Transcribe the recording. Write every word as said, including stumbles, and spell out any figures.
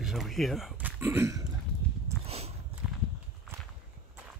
Over here.